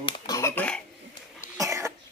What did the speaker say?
লগতে।